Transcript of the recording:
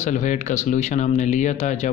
Sulphate का solution हमने लिया था। जब।